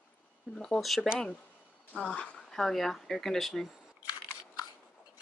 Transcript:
And the whole shebang. Oh, hell yeah, air conditioning.